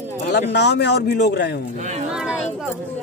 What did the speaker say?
मतलब नाव में और भी लोग रहे होंगे।